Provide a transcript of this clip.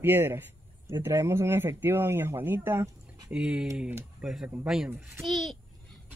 Piedras. Le traemos un efectivo a doña Juanita y pues acompáñenme. Y.